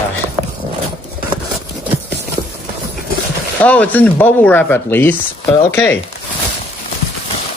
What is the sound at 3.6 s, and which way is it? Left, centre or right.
Speech, centre.